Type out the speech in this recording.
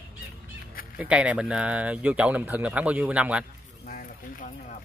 Cái cây này mình vô chậu nằm thừng là khoảng bao nhiêu năm rồi anh? Nay là cũng khoảng là.